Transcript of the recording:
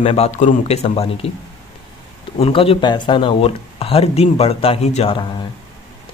मैं बात करूँ मुकेश अंबानी की, तो उनका जो पैसा ना वो हर दिन बढ़ता ही जा रहा है।